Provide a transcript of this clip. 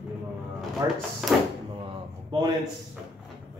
Yung mga parts, yung mga components.